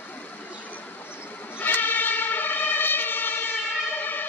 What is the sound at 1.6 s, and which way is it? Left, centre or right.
Emergency vehicle, left.